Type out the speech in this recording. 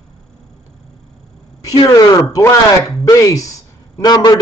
Pure black base, number